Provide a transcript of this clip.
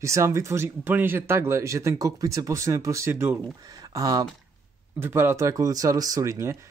Že se vám vytvoří úplně že takhle, že ten kokpit se posune prostě dolů a vypadá to jako docela dost solidně.